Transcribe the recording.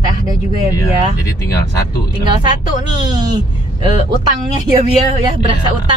Teh Ahda juga ya, Bi ya. Jadi tinggal satu. Tinggal satu nih utangnya ya, Bi ya, berasa utang.